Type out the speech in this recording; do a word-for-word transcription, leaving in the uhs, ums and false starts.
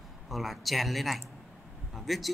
Hoặc là chèn lên ảnh, là viết chữ.